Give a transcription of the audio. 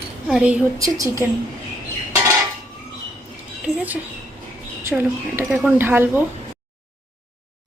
আর এই হচ্ছে চিকেন। ঠিক আছে, চলো এটাকে এখন ঢালবো।